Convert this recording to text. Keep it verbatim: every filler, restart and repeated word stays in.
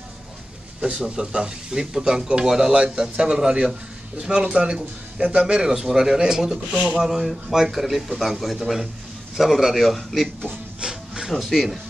Tässä on tota, lipputanko, voidaan laittaa Sävelradio. Jos me halutaan niinku jättää merirosvoradio, niin ei muuta kuin tuohon vaan noin maikkari lipputankoihin tämmönen Sävelradio lippu. Se on siinä.